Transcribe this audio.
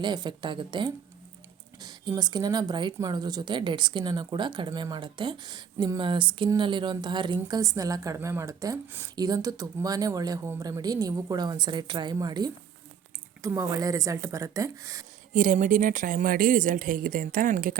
Effect ಆಗುತ್ತೆ. ನಿಮ್ಮ ಸ್ಕಿನ್ನನ್ನು bright ಮಾಡೋದ್ರ ಜೊತೆ ಡೆಡ್ ಸ್ಕಿನ್ನನ್ನು ಕೂಡ ಕಡಿಮೆ ಮಾಡುತ್ತೆ. ನಿಮ್ಮ ಸ್ಕಿನ್ನಲ್ಲಿರುವಂತಹ ರಿಂಕಲ್ಸ್ನೆಲ್ಲ ಕಡಿಮೆ ಮಾಡುತ್ತೆ. ಇದಂತೂ ತುಂಬಾ ಒಳ್ಳೆ ಹೋಮ್ ರೆಮಿಡಿ. ನೀವು ಕೂಡ ಒಂದ್ಸರಿ ಟ್ರೈ ಮಾಡಿ, ತುಂಬ ಒಳ್ಳೆ ರಿಸಲ್ಟ್ ಬರುತ್ತೆ. ಈ ರೆಮಿಡಿನ ಟ್ರೈ ಮಾಡಿ ರಿಸಲ್ಟ್ ಹೇಗಿದೆ ಅಂತ ನನಗೆ.